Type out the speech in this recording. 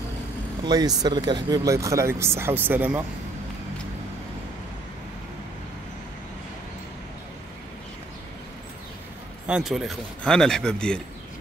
الله ييسر لك الحبيب، الله يدخل عليك بالصحة والسلامة. ها أنتم الاخوان، هانا الحباب ديالي.